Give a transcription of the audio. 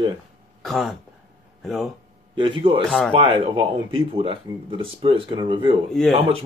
Yeah. Khan, you know. Yeah, if you got a spy of our own people that the spirit's going to reveal, how much